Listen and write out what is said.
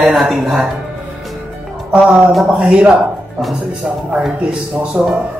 Nating lahat. Napakahirap para sa isang artist, no? So,